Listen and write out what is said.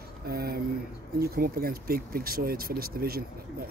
And you come up against big, big sides for this division.